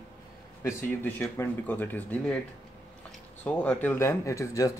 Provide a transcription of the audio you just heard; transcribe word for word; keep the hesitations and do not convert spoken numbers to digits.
receive the shipment because it is delayed. So, uh, till then it is just